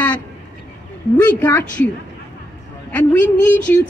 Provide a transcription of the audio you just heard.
That we got you. And we need you.